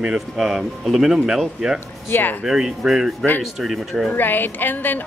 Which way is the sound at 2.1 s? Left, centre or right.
Left.